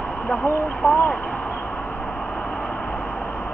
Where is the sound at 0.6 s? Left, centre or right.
Left.